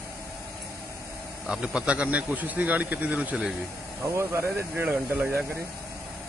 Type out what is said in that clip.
आपने पता करने की कोशिश नहीं गाड़ी कितनी देर में चलेगी? हाँ, वो बता रहे थे 1.5 घंटा लग जाए करीब।